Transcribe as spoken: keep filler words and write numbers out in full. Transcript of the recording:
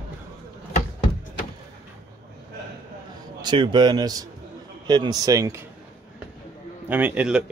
Two burners, hidden sink. I mean, it look.